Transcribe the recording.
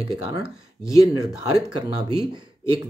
के कारण ये निर्धारित करना भी एक।